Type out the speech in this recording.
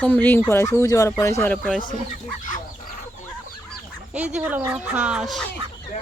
Ring পরাইছে, ওই যে ওরা পরাইছে, ওরা পরাইছে। এই যে হলো আমার হাঁস।